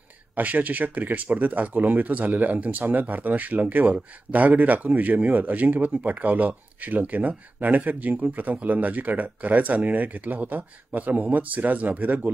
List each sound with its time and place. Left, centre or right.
0.4 s speech: right